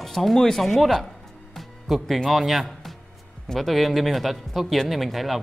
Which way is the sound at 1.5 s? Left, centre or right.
Centre.